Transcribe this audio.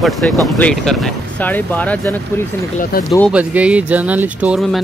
से कंप्लीट करना है। 12:30 जनकपुरी से निकला था, 2 बज गए। ये जनरल स्टोर में मैंने।